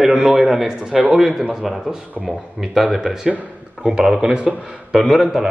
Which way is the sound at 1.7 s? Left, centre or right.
Centre.